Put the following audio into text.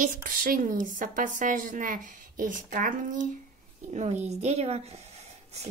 Есть пшеница посаженная, есть камни, ну, есть дерево.